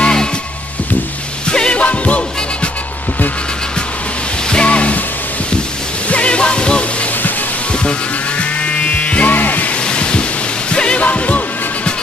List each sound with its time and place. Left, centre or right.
0.0 s music: centre
1.5 s music: left
1.8 s music: left
4.5 s music: left
6.0 s music: left
8.4 s music: left
9.8 s a sound: left
10.7 s music: left